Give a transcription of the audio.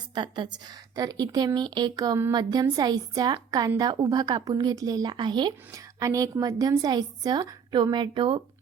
असतातच. तर इथे मी एक मध्यम साईजचा कांदा उभा कापून घेतलेला आहे आणि एक मध्यम साईजचं टोमॅटो.